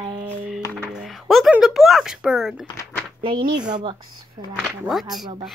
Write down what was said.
Welcome to Bloxburg. No, you need Robux for that. What? Robux.